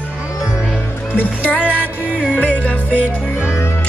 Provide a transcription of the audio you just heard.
Mit knallharten Megafeten.